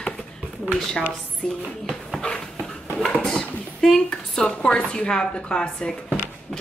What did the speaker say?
We shall see what we think. So of course you have the classic.